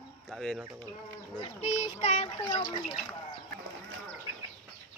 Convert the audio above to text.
ដាក់វានោះទៅ។ ពីឆ្កែខ្ញុំ។